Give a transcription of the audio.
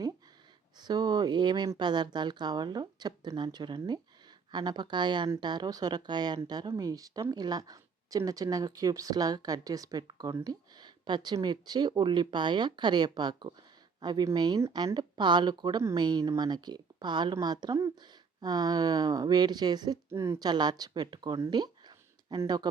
So ఏమేం పదార్థాలు కావాలో చెప్తున్నాను చూడండి. అనపకాయ అంటారో సొరకాయ అంటారో మీ ఇష్టం. ఇలా చిన్న చిన్నగా క్యూబ్స్ లాగా కట్ చేసి పెట్టుకోండి. పచ్చిమిర్చి, ఉల్లిపాయ, కరివేపాకు అవి మెయిన్. అండ్ పాలు కూడా మెయిన్ మనకి. పాలు మాత్రం వేడి చేసి చల్లార్చి పెట్టుకోండి. అండ్ ఒక